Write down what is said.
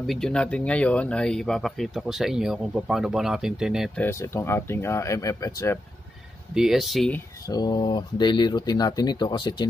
Video natin ngayon ay ipapakita ko sa inyo kung paano ba natin tinetest itong ating MFHF DSC. So daily routine natin ito kasi.